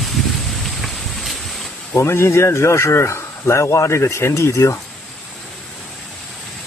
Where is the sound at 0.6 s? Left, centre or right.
Centre.